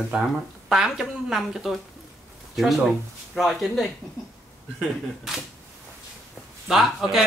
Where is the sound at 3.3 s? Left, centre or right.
Centre.